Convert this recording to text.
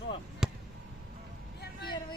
Первый.